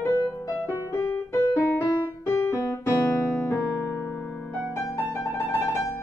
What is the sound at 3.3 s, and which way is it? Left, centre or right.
Keyboard, left.